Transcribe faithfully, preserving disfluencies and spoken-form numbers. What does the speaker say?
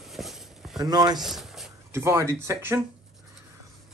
A nice divided section.